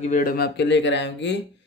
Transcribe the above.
Video में आपके लेकर आया हूँ कि।